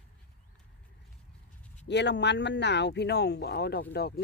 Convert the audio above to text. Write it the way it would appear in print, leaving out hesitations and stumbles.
เยอรมันมันหนาวพี่น้องบ่เอาดอกดอก